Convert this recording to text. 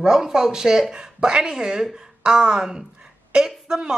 Grown folk shit. But anywho, it's the